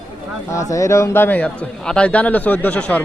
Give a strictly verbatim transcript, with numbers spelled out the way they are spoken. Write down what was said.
আচ্ছা, এরকম দামে আঠাশ ধান হলে চোদ্দোশো সর্ব।